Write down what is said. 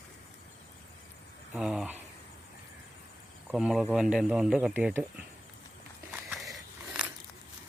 കൊമ്പളൊക്കെ വന്റെ എന്തോ ഉണ്ട് കട്ടിയായിട്ട്.